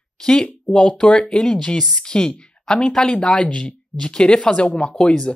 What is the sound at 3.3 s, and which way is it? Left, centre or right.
Speech, left.